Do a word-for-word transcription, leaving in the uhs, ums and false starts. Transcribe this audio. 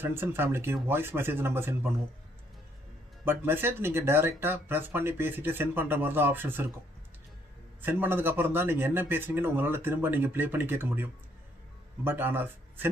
Friends and ஃபேமிலிக்கு voice message நம்ம send பண்ணுவோம். பட் மெசேஜ் நீங்கள் டைரெக்டாக ப்ரெஸ் பண்ணி பேசிட்டு சென்ட் பண்ணுற மாதிரி தான் ஆப்ஷன்ஸ் இருக்கும். சென்ட் பண்ணதுக்கப்புறம் தான் நீங்கள் என்ன பேசுறீங்கன்னு உங்களால் திரும்ப நீங்கள் ப்ளே பண்ணி கேட்க முடியும். பட் ஆனால் சென்ட்